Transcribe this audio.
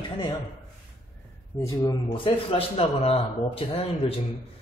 편해요. 근데 지금 뭐 셀프로 하신다거나 뭐 업체 사장님들 지금.